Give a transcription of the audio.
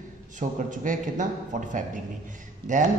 Show कर चुके हैं कितना, 45 डिग्री। Then.